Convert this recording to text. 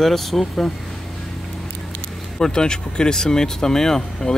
Zero açúcar. Importante pro crescimento também, ó. É o